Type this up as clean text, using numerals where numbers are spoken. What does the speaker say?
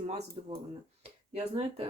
Задоволена. Я, знаєте,